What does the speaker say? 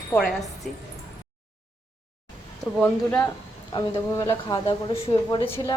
পরে আসছি। তো বন্ধুরা, আমি দুপুরবেলা খাওয়া দাওয়া করে শুয়ে পড়েছিলাম।